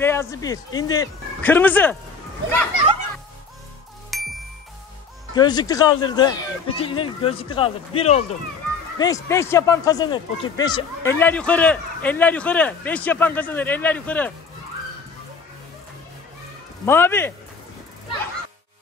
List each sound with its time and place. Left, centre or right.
0.0 s speech: centre
4.1 s ding: centre
5.3 s speech: centre
8.9 s speech: centre
16.8 s speech: centre